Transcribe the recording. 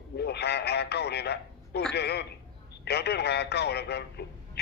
59 นี่ละ โอ้ เดี๋ยวแถวเทิง 59 แล้วก็